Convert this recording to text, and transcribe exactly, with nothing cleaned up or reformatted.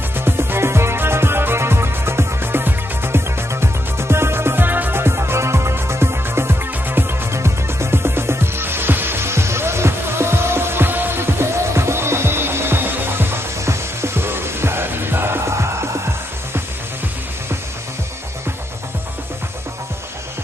(no speech)